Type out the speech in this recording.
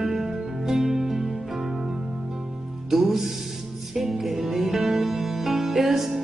Dus Zickerle.